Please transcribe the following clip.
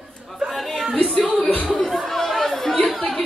Веселую? Нет таких.